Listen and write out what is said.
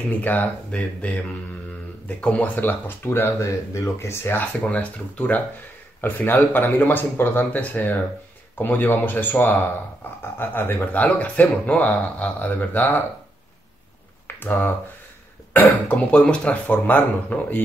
Técnica de cómo hacer las posturas, de lo que se hace con la estructura. Al final, para mí lo más importante es cómo llevamos eso a de verdad lo que hacemos, ¿no? A de verdad cómo podemos transformarnos, ¿no?